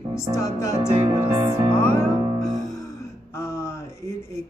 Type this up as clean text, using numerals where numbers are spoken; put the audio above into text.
You start that day with a smile. It